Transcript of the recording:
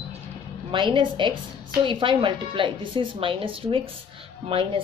Minus x. So if I multiply, this is minus 2x minus.